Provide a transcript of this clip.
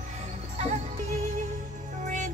And be.